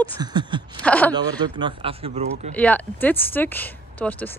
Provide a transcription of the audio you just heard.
Dat wordt ook nog afgebroken. Ja, dit stuk, het wordt dus